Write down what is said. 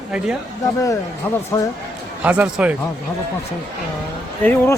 Idea? যাবে 6,000। 6,000। হ্যাঁ, 5,500। এই ওরস।